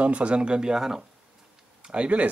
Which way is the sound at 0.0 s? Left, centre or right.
Right.